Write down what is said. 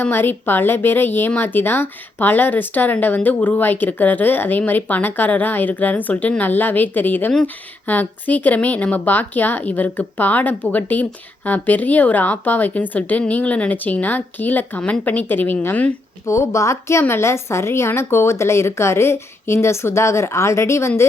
மாதிரி பல பேரை ஏமாற்றி தான் பல ரெஸ்டாரண்ட்டை வந்து உருவாக்கியிருக்கிறாரு. அதே மாதிரி பணக்காரராக இருக்கிறாருன்னு சொல்லிட்டு நல்லாவே தெரியுது. சீக்கிரமே நம்ம பாக்கியா இவருக்கு பாடம் புகட்டி பெரிய ஒரு ஆப்பாக வைக்கணும்னு சொல்லிட்டு நீங்களும் நினச்சிங்கன்னா கீழே கமெண்ட் பண்ணி தெரிவிங்க. இப்போது பாக்கியா மேலே சரியான கோவத்தில் இருக்கார் இந்த சுதாகர். ஆல்ரெடி வந்து.